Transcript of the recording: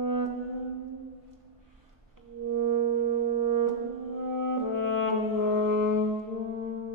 (no speech)